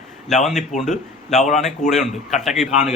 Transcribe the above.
ലവൻ നിപ്പുണ്ട്, ലവളാണെങ്കിൽ കൂടെയുണ്ട്. കട്ടയ്ക്ക് കാണുക.